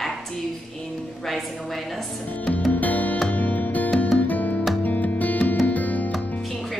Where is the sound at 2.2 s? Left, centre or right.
Left.